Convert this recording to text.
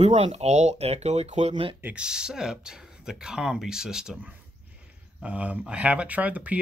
We run all Echo equipment except the KombiSystem. I haven't tried the